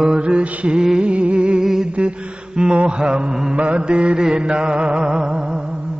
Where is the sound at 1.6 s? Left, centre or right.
Centre.